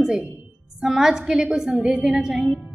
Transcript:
से समाज के लिए कोई संदेश देना चाहेंगे?